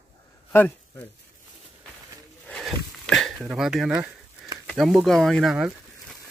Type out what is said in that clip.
சரி, இதில் பார்த்தீங்கன்னா ஜம்புக்கா வாங்கினாங்க.